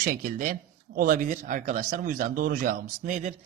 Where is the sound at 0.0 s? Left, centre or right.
Right.